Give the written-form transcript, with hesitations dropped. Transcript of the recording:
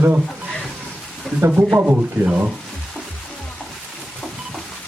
그래서 일단 뽑아볼게요.